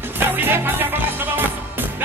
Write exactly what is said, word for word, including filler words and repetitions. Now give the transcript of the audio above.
That's the day,